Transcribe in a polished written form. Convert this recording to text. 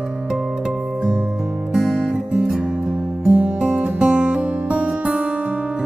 (no speech)